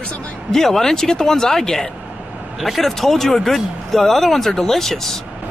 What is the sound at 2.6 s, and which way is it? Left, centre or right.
Speech, centre.